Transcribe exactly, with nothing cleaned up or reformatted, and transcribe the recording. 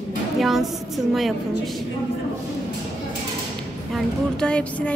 Yansıtılma yapılmış. Yani burada hepsine.